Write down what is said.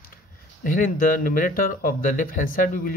Here in the numerator of the left hand side we will